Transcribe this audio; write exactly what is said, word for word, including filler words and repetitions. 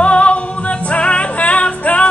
Oh, the time has come.